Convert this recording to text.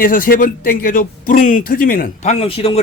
에서 세 번 당겨도 부릉 터지면은 방금 시동.